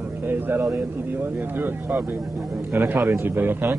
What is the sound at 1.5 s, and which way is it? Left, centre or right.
A man's voice, right.